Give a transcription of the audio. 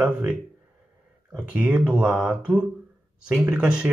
Ver. Aqui do lado, sempre cacheio.